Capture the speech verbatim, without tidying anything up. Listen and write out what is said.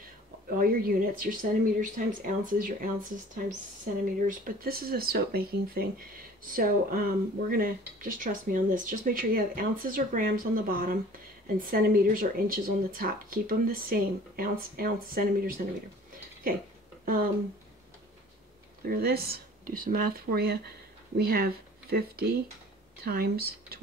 All your units, your centimeters times ounces, your ounces times centimeters, but this is a soap making thing. So um, we're gonna, just trust me on this, just make sure you have ounces or grams on the bottom and centimeters or inches on the top. Keep them the same, ounce, ounce, centimeter, centimeter. Okay, um, clear this, do some math for you. We have fifty times